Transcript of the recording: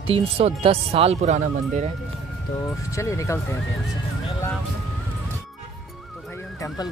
310 साल पुराना मंदिर है। तो चलिए निकलते हैं यहाँ से। तो भाई हम टेम्पल।